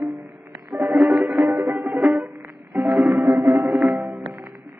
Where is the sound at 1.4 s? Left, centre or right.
Right.